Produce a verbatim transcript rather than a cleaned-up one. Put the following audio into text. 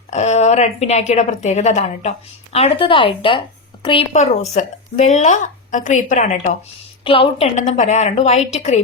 Red പിനാക്കിയുടെ പ്രത്യേകത അതാണ് കേട്ടോ. അടുത്തതായിട്ട് ക്രീപ്പർ റോസ്, വെള്ള ക്രീപ്പറാണ് കേട്ടോ. ക്ലൗഡ് ടെൻ എന്നും പറയാറുണ്ട്. വൈറ്റ്.